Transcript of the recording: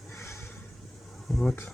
От.